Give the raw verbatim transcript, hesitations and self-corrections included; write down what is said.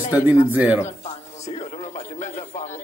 Cittadini zero. Sì, io sono rimasto in mezzo al fango.